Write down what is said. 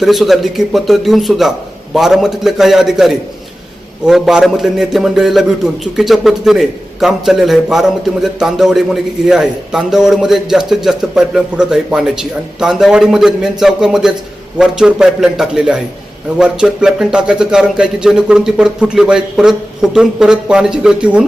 तरीसुद्धा लेखी पत्र देऊन सुद्धा बारामतीतले काही अधिकारी व बारामतीतले नेते मंडळीला भेटून चुकीच्या पद्धतीने काम चाललेलं आहे. बारामतीमध्ये तांदवाडी म्हणून एक एरिया आहे. तांदवाडीमध्ये जास्तीत जास्त पाईपलाईन फुटत आहे पाण्याची आणि तांदवाडीमध्ये मेन चौकामध्येच वरचीवर पाईपलाईन टाकलेले आहे. आणि वरचीवर पाईपलाईन टाकायचं कारण काय की जेणेकरून ती परत फुटली पाहिजे, परत फुटून परत पाण्याची गळती होऊन.